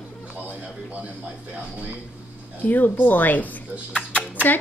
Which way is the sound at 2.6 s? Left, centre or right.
Left.